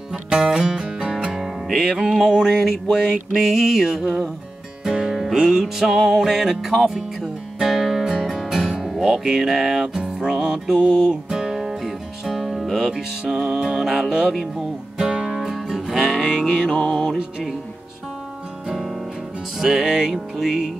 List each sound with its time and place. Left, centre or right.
0.3 s music: centre
1.3 s music: centre
19.6 s music: centre